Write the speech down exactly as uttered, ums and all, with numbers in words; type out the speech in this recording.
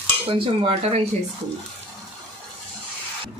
కొంచెం వాటర్ వేసేసుకుందాం.